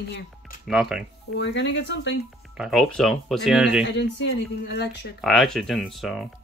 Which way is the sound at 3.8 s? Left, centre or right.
Left.